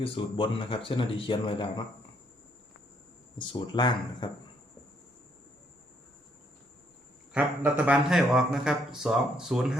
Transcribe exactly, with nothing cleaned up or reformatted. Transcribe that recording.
คือสูตรบนนะครับเช่นอดีเขียนไว้แล้วเนาะ สูตรล่างนะครับ ครับรัฐบาลไทยออกนะครับสองศูนย์